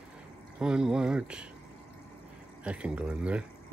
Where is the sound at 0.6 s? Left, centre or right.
Centre.